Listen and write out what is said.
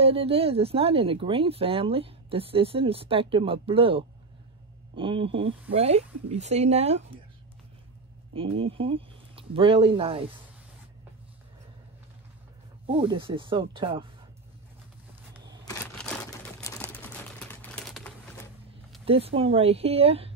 It is. It's not in the green family. This is in the spectrum of blue. Mm-hmm. Right? You see now? Yes. Mm-hmm. Really nice. Ooh, this is so tough. This one right here.